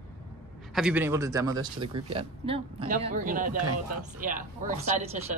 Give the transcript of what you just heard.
Have you been able to demo this to the group yet? No. Nope, we're gonna demo this. Yeah, we're excited to show.